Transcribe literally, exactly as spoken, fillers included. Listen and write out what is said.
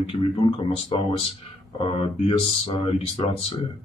Ребенком осталась без регистрации.